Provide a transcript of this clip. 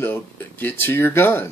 get to your gun.